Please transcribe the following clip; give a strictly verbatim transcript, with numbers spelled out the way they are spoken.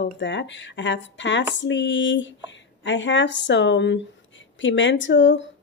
Of that. I have parsley. I have some pimento.